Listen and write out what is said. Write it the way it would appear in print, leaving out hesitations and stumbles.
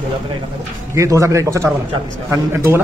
ये 2000 का एक बॉक्स है, 4 वाला। 4 पीस का। एंड दो वाला।